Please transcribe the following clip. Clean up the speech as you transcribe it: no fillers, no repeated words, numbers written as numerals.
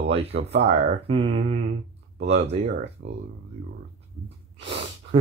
Lake of fire. Below the earth. Below the earth.